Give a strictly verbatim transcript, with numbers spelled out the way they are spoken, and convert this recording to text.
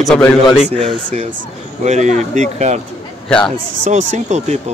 Bengali. Yes, yes. Very big heart. Yeah. It's so simple people.